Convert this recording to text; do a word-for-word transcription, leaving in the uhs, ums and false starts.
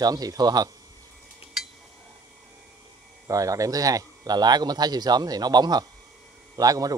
Sớm thì thưa hơn. Rồi đặc điểm thứ hai là lá của mít Thái siêu sớm thì nó bóng hơn lá của mít.